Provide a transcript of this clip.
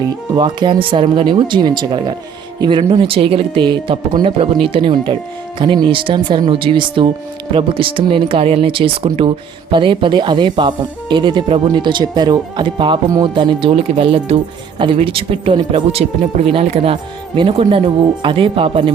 వాక్యానుసారంగా నువ్వు జీవించగలగాలి. ఇవి రెండు నువ్వు చేయగలిగితే తప్పకుండా ప్రభు నీతోనే ఉంటాడు. కానీ నీ ఇష్టానుసారం నువ్వు జీవిస్తూ ప్రభుకి ఇష్టం లేని కార్యాలనే చేసుకుంటూ పదే పదే అదే పాపం ఏదైతే ప్రభు నీతో చెప్పారో అది పాపము, దాని జోలికి వెళ్ళొద్దు, అది విడిచిపెట్టు అని ప్రభు చెప్పినప్పుడు వినాలి కదా. వినకుండా నువ్వు అదే పాపాన్ని